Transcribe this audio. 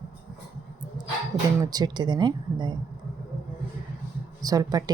ಇದನ್ನು ಮುಚ್ಚಿಡ್ತಿದ್ದೀನಿ. ಒಂದು ಸ್ವಲ್ಪ.